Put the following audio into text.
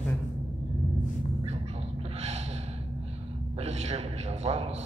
Жоқ, жазылып тұр. Біліп жүремінге жазыламыз.